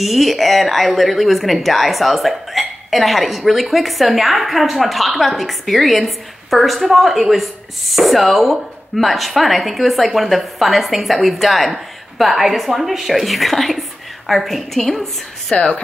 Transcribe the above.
And I literally was gonna die. So I was like, and I had to eat really quick. So now I kind of just want to talk about the experience. First of all, it was so much fun. I think it was like one of the funnest things that we've done. But I just wanted to show you guys our paintings. So.